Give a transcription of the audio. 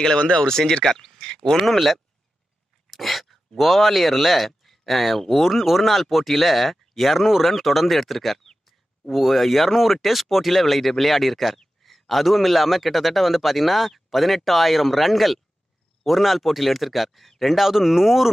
வந்து அவர் செஞ்சிருக்கார். ஒன்றும் இல்லை, கோவாலியரில் ஒரு நாள் போட்டியில் 200 ரன் தொடர்ந்து எடுத்திருக்கார். 200 டெஸ்ட் போட்டியில் விளையாடி இருக்கார். அதுவும் இல்லாமல் கிட்டத்தட்ட வந்து பார்த்திங்கன்னா 18,000 ரன்கள் ஒரு நாள் போட்டியில் எடுத்திருக்கார். ரெண்டாவது 100